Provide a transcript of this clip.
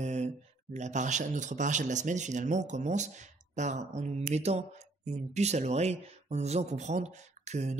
La paracha, notre paracha de la semaine, finalement, commence en nous mettant une puce à l'oreille, en nous faisant comprendre que